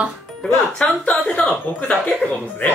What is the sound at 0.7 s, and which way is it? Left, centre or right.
Speech, centre.